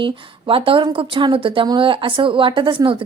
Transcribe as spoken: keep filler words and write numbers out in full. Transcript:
वातावरण खूप छान होतं, त्यामुळे असं वाटतच नव्हतं.